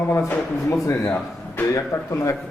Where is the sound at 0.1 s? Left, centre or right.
Left.